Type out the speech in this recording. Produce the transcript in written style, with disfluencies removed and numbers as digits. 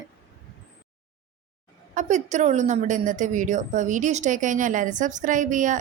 അപ്പോൾ ഇത്രേ ഉള്ളൂ നമ്മുടെ ഇന്നത്തെ വീഡിയോ. അപ്പോൾ വീഡിയോ ഇഷ്ടമായി കഴിഞ്ഞാൽ എല്ലാവരും സബ്സ്ക്രൈബ് ചെയ്യുക.